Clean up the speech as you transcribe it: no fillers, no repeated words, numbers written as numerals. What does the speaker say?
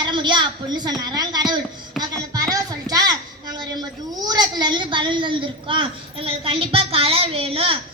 முடியும் அப்படின்னு சொன்னாராம் கடவுள். அதுக்கு அந்த பறவை சொல்லிச்சா, நாங்கள் ரொம்ப தூரத்துல இருந்து பறந்து வந்திருக்கோம், எங்களுக்கு கண்டிப்பாக கலர் வேணும்.